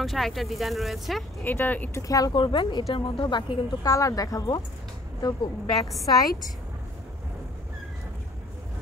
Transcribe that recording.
অংশে আরেকটা ডিজাইন রয়েছে, এটা একটু খেয়াল করবেন। এটার মধ্যে বাকি কিন্তু কালার দেখাবো। তো ব্যাক সাইড।